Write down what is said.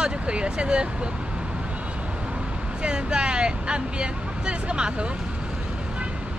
就可以了。现在在岸边，这里是个码头。